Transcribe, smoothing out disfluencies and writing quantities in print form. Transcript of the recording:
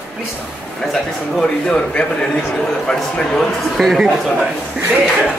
Please. Satish வந்து ஒரு இது ஒரு பேப்பர் எழுதி கொடுத்து அதை படிச்சு நான் யோசிச்சு சொல்றேன்.